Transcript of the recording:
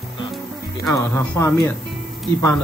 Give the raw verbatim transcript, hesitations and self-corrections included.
啊，你按好它画面，一般的。